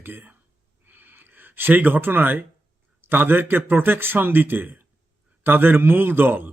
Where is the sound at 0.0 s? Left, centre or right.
Right.